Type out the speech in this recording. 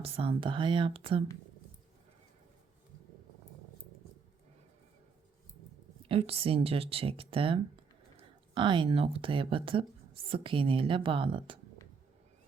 Trabzan daha yaptım. 3 zincir çektim. Aynı noktaya batıp sık iğne ile bağladım.